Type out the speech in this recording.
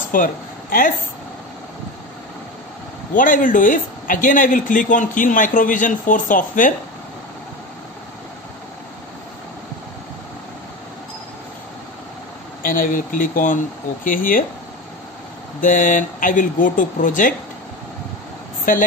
As what I will do is, again I will click on Keil Microvision 4 software. And I will click on OK here. Then I will go to project, select.